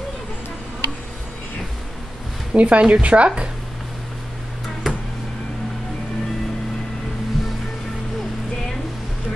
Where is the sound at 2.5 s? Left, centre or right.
Right.